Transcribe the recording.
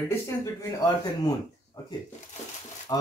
The distance between Earth and Moon, okay.